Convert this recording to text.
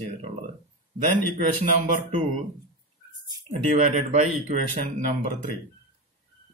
ചെയ്തിട്ടുള്ളത്. Then equation number 2 divided by equation number 3.